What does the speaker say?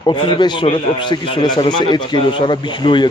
35 soles, 38 soles arası et geliyor sana 1 kilo.